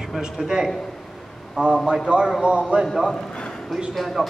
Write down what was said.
Today. My daughter-in-law, Linda, please stand up.